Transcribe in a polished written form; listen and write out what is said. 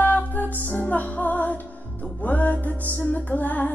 That's in the heart, the word that's in the glance.